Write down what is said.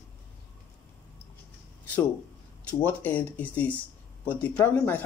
So, to what end is this? But they probably might.